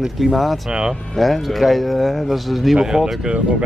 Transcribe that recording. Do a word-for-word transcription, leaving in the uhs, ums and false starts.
Het klimaat. Ja. Hè, dan krijg je, dat is de nieuwe god. Leuke.